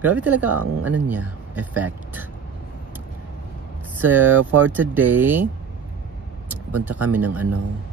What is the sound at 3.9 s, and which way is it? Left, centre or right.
Speech, centre.